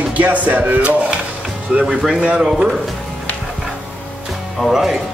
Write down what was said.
Guess at it at all. So then we bring that over. All right.